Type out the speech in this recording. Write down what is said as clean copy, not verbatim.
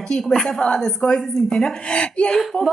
Aqui, comecei a falar das coisas, entendeu? E aí o povo.